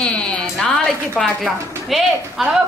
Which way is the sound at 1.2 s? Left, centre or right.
Centre.